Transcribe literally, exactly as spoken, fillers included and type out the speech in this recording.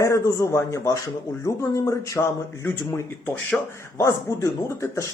Передозування вашими улюбленими речами, людьми і тощо вас буде нудити та.